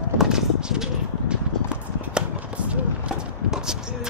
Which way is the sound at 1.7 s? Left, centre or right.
Centre.